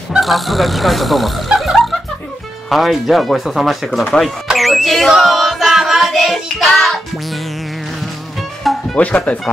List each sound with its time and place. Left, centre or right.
0.2 s speech: centre
4.6 s music: centre
8.9 s speech: left